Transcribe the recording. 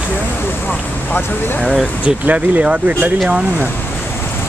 પાછળ. હવે જેટલાથી લેવાતું એટલાથી લેવાનું ને.